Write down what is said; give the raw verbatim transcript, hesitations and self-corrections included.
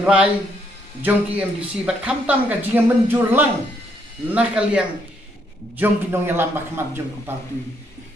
Rai jong ki M D C bat kamtam ka jinga menjur lang nakaliang jong ki nong yalam bakmat jong ke parti.